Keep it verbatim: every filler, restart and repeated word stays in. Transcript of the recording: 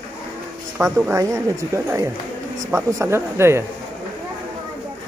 Sepatu kayaknya ada juga kak ya? Sepatu sandal ada ya?